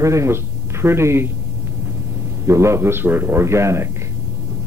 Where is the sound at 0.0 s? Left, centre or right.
Right.